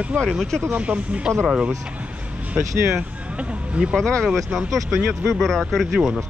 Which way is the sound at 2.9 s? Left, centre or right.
Right.